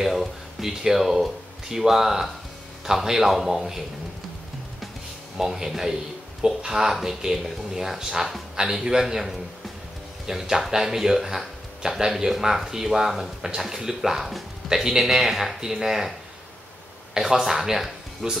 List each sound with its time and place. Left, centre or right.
0.0 s speech: centre
5.4 s speech: centre
17.1 s speech: centre